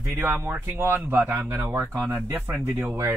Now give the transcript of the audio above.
Video I'm working on, but I'm gonna work on a different video where